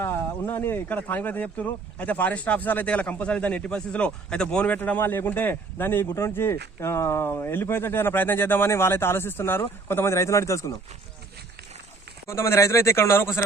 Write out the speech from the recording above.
ఉన్నని ఇక్కడ స్థానికులు అయితే చెప్తున్నారు. అయితే ఫారెస్ట్ ఆఫీసర్లు అయితే ఇలా కంపల్సరీ దాన్ని ఎట్టి పరిస్థితిలో అయితే బోన్ పెట్టడమా లేకుంటే దాన్ని గుట్ట నుంచి వెళ్ళిపోయేటట్టు ఏమైనా ప్రయత్నం చేద్దామని వాళ్ళైతే ఆలోచిస్తున్నారు. కొంతమంది రైతులు అడిగి తెలుసుకుందాం. కొంతమంది రైతులు అయితే ఇక్కడ ఉన్నారు. ఒకసారి.